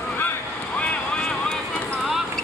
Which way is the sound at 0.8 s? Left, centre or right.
Centre.